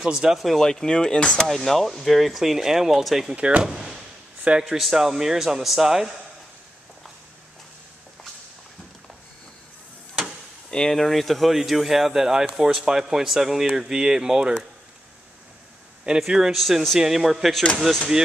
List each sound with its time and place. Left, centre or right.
0.0 s speech: centre
0.6 s speech: centre
1.5 s speech: centre
3.3 s speech: right
3.6 s a sound: centre
4.6 s speech: centre
10.7 s speech: centre
16.2 s speech: centre
16.5 s speech: centre